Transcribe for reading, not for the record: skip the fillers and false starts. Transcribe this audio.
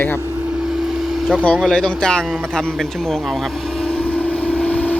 ครับ เจ้าของก็เลยต้องจ้างมาทำเป็นชั่วโมงเอาครับ